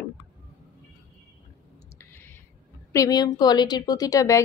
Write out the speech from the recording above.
Premium কোয়ালিটির প্রতিটা bag.